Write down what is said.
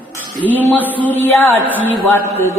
भीम सूर्याची वात.